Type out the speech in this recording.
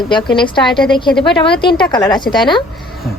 ওকে, next আরেকটা দেখিয়ে দেবো। এটা আমাদের তিনটা কালার আছে, তাই না? হ্যাঁ।